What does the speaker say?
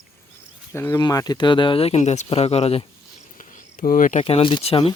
কেন মাটিতেও দেওয়া যায়, কিন্তু স্প্রে করা যায়। তো এটা কেন দিচ্ছি আমি?